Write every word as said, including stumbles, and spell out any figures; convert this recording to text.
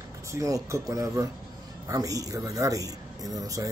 She gonna cook whenever. I'm eating because I gotta eat. You know what I'm saying?